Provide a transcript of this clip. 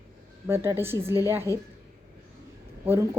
बटाटे शिजलेले आहेत. वरून.